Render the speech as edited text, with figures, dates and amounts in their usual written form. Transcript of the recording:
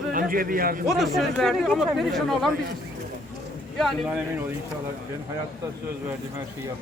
Amcaya bir yardım. O da söz verdi ama perişan olan biziz. Yani Bundan emin ol inşallah ben hayatta söz verdiğim her şeyi yaparım.